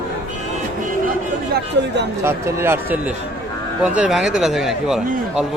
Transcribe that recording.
47, 48, 50 ভাঙে তো বেচা কিনা, কি বলেন? অল্প।